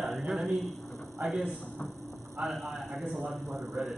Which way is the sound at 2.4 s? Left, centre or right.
Right.